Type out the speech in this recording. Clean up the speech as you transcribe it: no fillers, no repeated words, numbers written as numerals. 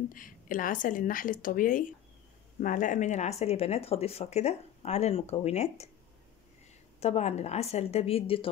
العسل النحل الطبيعي، معلقة من العسل يا بنات هضيفها كده على المكونات. طبعا العسل ده بيدي.